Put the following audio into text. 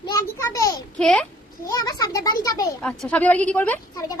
Maggi খাবে। খেয়ে? খেয়ে আবার সাবিদার বাড়ি যাবে। আচ্ছা, সাবিদার বাড়ি গিয়ে কি করবে? সাবিদার।